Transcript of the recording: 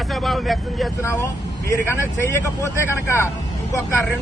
ఆశాభావం వ్యక్తం చేస్తున్నాము. మీరు కనుక చేయకపోతే కనుక ఇంకొక 2